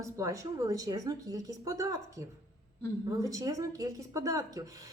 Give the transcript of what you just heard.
Сплачуємо величезну кількість податків. Мгм. Величезну кількість податків.